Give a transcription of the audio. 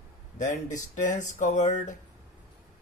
Then distance covered.